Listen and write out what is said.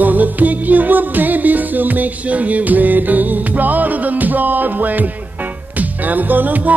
Gonna pick you up, baby, so make sure you're ready. Broader than Broadway. I'm gonna